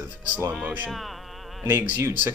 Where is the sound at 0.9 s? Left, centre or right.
Centre.